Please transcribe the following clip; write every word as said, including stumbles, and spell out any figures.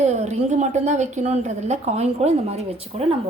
Ring மட்டும்தான் வைக்கணுன்றதில்ல, coin கூட இந்த மாதிரி வச்சு கூட நம்ம.